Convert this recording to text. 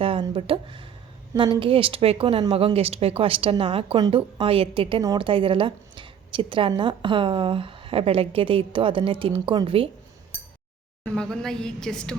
ಅಂದ್ಬಿಟ್ಟು ನನಗೆ ಎಷ್ಟು ಬೇಕೋ, ನನ್ನ ಮಗಂಗೆ ಎಷ್ಟು ಬೇಕೋ ಅಷ್ಟನ್ನು ಹಾಕ್ಕೊಂಡು ಎತ್ತಿಟ್ಟೆ. ನೋಡ್ತಾ ಇದ್ದೀರಲ್ಲ, ಚಿತ್ರಾನ್ನ ಬೆಳಗ್ಗೆದೇ ಇತ್ತು, ಅದನ್ನೇ ತಿನ್ಕೊಂಡ್ವಿ. ನನ್ನ ಮಗನ್ನ ಈಗ ಜಸ್ಟ್.